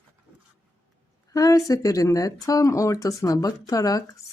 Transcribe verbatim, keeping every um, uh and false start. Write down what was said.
Her seferinde tam ortasına batarak.